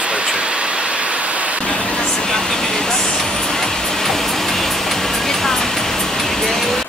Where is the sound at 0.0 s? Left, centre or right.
Right.